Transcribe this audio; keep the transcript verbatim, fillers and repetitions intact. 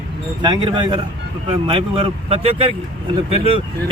జహాంగీర్ భాయ్ గారు, మహబూబ్ గారు, ప్రతి ఒక్కరికి అంటే పేర్లు.